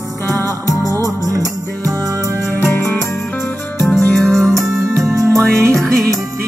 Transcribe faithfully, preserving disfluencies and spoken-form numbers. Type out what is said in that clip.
Cả một đời. Nhưng mấy khi.